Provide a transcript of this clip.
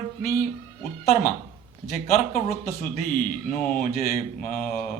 ની ઉત્તરમાં જે કર્કવૃત્ત સુધીનો જે